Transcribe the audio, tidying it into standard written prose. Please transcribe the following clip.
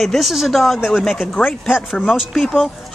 This is a dog that would make a great pet for most people.